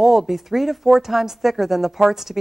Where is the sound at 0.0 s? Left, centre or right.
Centre.